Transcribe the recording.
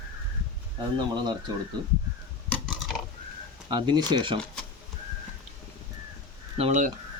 അത് നമ്മൾ നിറച്ച് കൊടുത്തു. അതിനുശേഷം നമ്മൾ